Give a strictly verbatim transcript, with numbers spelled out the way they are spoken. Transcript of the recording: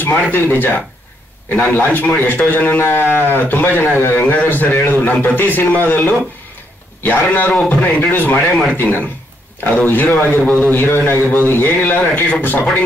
ಮಾಡ್ತೀವಿ ನಿಜ. ನಾನು ಲಾಂಚ್ ಮಾಡಿ ಎಷ್ಟೋ ಜನನ, ತುಂಬಾ ಜನ, ಗಂಗಾಧರ್ ಸರ್ ಹೇಳಿದ್ರು, ನಾನು ಪ್ರತಿ ಸಿನಿಮಾದಲ್ಲೂ ಯಾರನ್ನಾರು ಒಬ್ಬರನ್ನ ಇಂಟ್ರೊಡ್ಯೂಸ್ ಮಾಡೇ ಮಾಡ್ತೀನಿ ನಾನು. ಅದು ಹೀರೋ ಆಗಿರ್ಬೋದು, ಹೀರೋಯಿನ್ ಆಗಿರ್ಬೋದು, ಏನಿಲ್ಲ ಅಂದ್ರೆ ಅಟ್ಲೀಸ್ಟ್ ಒಬ್ಬ ಸಪೋರ್ಟಿಂಗ್.